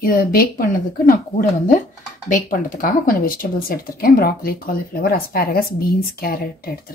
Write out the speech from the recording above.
இதை பேக் பண்ணதுக்கு நான் கூட வந்து பேக் பண்ணுறதுக்காக கொஞ்சம் வெஜிடபிள்ஸ் எடுத்திருக்கேன். Broccoli, cauliflower, asparagus, beans, carrot எடுத்திருக்கேன்.